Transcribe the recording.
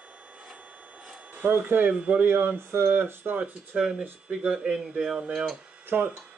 Okay everybody, I've started to turn this bigger end down now.